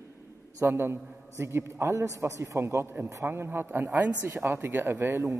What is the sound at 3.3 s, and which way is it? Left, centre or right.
A woman's voice, right.